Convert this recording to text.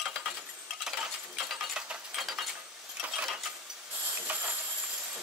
(no speech)